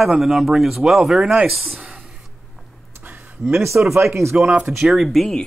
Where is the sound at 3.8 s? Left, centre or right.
Right.